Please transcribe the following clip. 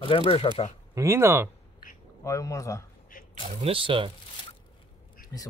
Agana ber sa sa. Ngina. Ai, umar ka. Ai, unis sa.